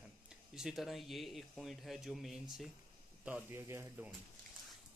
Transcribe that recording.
इसी तरह ये एक पॉइंट है जो मेन से उतार दिया गया है डाउन।